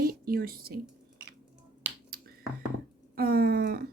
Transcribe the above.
І ось цей.